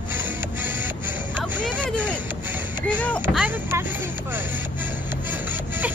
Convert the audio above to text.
We will do it. I will practicing first.